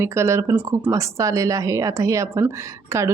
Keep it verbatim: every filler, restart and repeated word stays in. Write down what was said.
Colour पण खूप मस्त आलेला आहे. आता हे आपण काढून.